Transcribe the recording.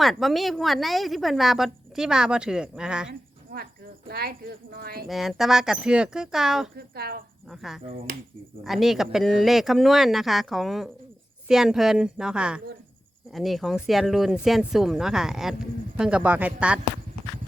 ดบ่มีงวดไหนที่เพิ่นว่าบ่ที่ว่าบ่ถูกนะคะ งวดถือกหลายถือกน้อย แม่นแต่ว่ากระถือกคือเก่า คือเก่า เนาะค่ะ อันนี้ก็เป็นเลขคำนวณนะคะ ของเซียนเพิ่นเนาะค่ะ อันนี้ของเซียนรุ่นเซียนสุ่มเนาะค่ะแอดเพิ่นก็บอกให้ตัด